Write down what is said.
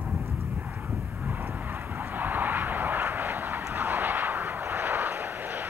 (no speech)